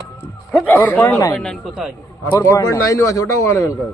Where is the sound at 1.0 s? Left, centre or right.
Left.